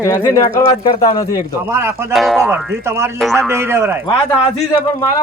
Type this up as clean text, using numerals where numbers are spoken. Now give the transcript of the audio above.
ઘેરથી નીકળવા જ કરતા નથી એક તો. અમારે આખો દાડો કોઈ વર્ધી તમારી લઈને બેહી રહેવરાય. વાત હાચી છે, પણ મારા.